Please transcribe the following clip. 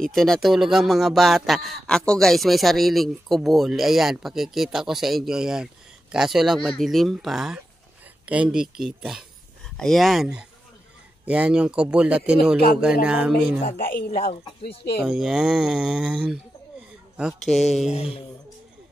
Dito natulog ang mga bata. Ako guys, may sariling kubol. Ayan, pakikita ko sa inyo. Ayan. Kaso lang madilim pa. Kaya hindi kita. Ayan. Yan yung kubol na tinulugan namin. Pagkailaw. Ayan. Okay.